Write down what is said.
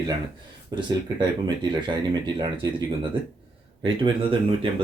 ഒരു silk type material, Shiny മെറ്റീരിയലാണ് ചെയ്തിരിക്കുന്നത്. റേറ്റ് വരുന്നത് 850.